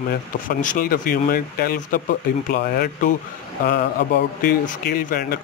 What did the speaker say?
तो functional resume tells the employer to about the skills and.